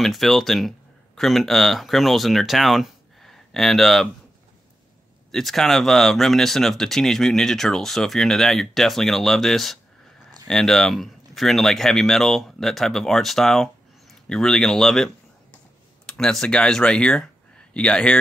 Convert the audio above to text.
And filth and criminals in their town. And it's kind of reminiscent of the Teenage Mutant Ninja Turtles. So if you're into that, you're definitely going to love this. And if you're into like heavy metal, that type of art style, you're really going to love it. And that's the guys right here. You got Harry.